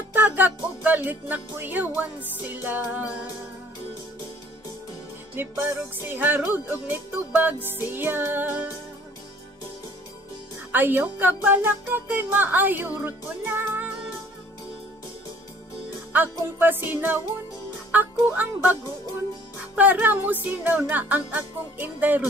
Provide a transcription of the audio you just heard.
Tagak og galit na kuyawan sila. Nibarog si Harold og nitubag siya. Ayaw ka balaka kay maayo ko na. Akong pasinawon, ako ang baguon, para mo sinaw na ang akong inday.